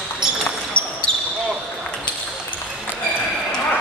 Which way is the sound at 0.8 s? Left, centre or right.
Left.